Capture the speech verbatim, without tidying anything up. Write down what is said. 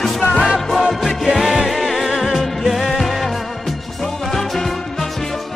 Right for the weekend, yeah. Don't you know she's